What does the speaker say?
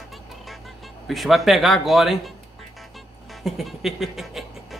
O bicho vai pegar agora, hein?